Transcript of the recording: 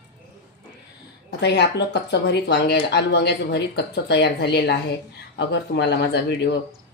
आता हे आपलं कच्चं भरीत वांग्या, आलू वांग्याचं भरीत कच्चं तयार झालेलं आहे. अगर तुम्हाला माझा व्हिडिओ.